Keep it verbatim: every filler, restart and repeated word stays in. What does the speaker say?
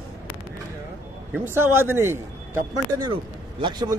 హింసావాదిని చెప్పమంటే నేను లక్ష మంది.